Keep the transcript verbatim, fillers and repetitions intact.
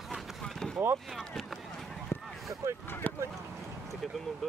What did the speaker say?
Оп. Какой, какой? Так я думал, да.